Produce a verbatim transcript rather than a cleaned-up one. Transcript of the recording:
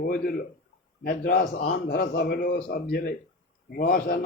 రోజుల్లో మద్రాసు ఆంధ్ర సభలో సభ్యులై రోషన్.